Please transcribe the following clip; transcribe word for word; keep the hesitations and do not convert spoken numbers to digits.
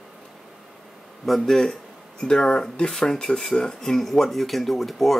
But the, there are differences uh, in what you can do with the board.